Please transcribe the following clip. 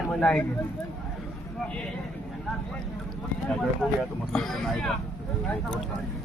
मग नाही गेले. त्याकडे बघूया, तो मग नाही.